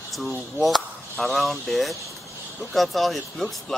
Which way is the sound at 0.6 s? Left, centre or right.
Centre.